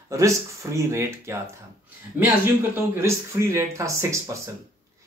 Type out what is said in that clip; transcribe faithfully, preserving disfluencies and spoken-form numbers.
Risk free rate क्या था। मैं अज्यूम करता हूं कि risk free rate था सिक्स परसेंट।